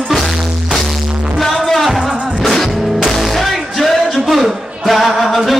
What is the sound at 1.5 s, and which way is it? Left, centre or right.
Music, centre.